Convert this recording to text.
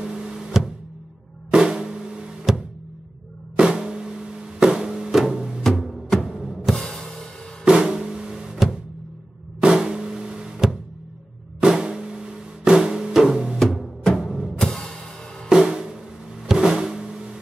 (no speech)